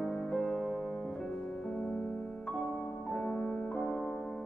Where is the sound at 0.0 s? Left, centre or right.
Centre.